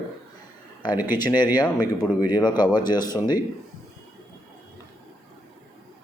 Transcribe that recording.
And kitchen area మీకు ఇప్పుడు వీడియోలో కవర్ చేస్తుంది.